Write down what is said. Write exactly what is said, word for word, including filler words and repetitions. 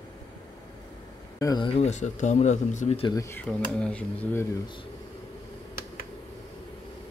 Evet arkadaşlar, tamiratımızı bitirdik. Şu an enerjimizi veriyoruz.